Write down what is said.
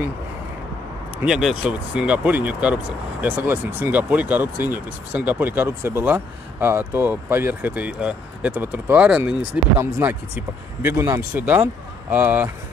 Мне говорят, что вот в Сингапуре нет коррупции. Я согласен, в Сингапуре коррупции нет. Если в Сингапуре коррупция была, то поверх этого тротуара нанесли бы там знаки типа «Бегунам сюда»,